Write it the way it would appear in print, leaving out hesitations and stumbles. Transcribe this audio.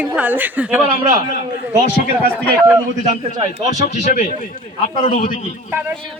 ভালো। এবার আমরা দর্শকের কাছ থেকে একটু অনুভূতি জানতে চাই। দর্শক হিসেবে আপনার অনুভূতি কি?